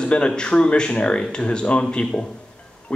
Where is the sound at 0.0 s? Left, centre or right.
Left.